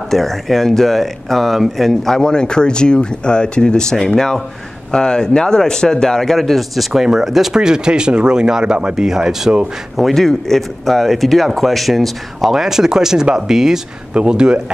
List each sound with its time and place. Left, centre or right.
0.1 s speech: centre
9.9 s speech: centre